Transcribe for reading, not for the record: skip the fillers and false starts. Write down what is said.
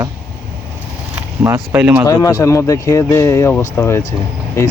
মাছ পাইলে মাছ 6 মাসের মধ্যে খেয়ে দিয়ে এই অবস্থা হয়েছে। এই।